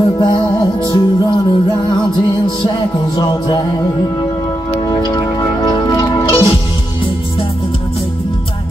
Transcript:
Bed to run around in circles all day.